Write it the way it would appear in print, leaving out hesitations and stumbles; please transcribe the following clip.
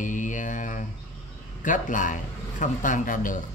Kết lại, không tan ra được.